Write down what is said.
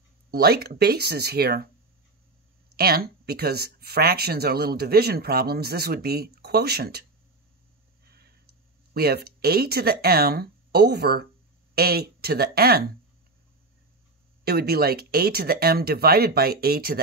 Like bases here. And because fractions are little division problems, this would be quotient. We have a to the m over a to the n. It would be like a to the m divided by a to the